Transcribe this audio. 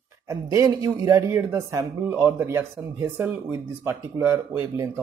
And then you irradiate the sample or the reaction vessel with this particular wavelength.